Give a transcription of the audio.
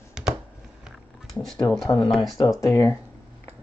There's still a ton of nice stuff there.